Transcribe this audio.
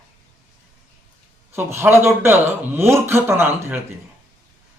So ಬಹಳ ದೊಡ್ಡ ಮೂರ್ಖತನ ಅಂತ ಹೇಳ್ತೀನಿ.